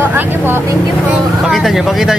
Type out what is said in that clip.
Thank you po. Thank you po. Pakita niyo, pakita.